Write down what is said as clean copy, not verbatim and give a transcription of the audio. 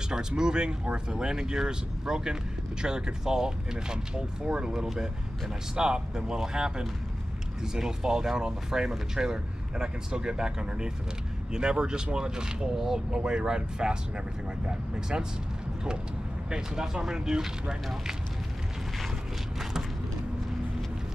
Starts moving, or if the landing gear is broken, the trailer could fall, and if I'm pulled forward a little bit and I stop, then what'll happen is it'll fall down on the frame of the trailer and I can still get back underneath of it. You never just want to just pull all away right fast and everything like that. Make sense? Cool. Okay, so that's what I'm going to do right now.